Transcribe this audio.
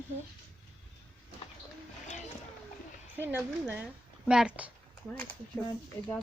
Senin adın ne? Mert. Mert. Eda.